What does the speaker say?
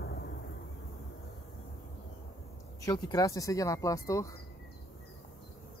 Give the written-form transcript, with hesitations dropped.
Včielky krásne sedia na plastoch.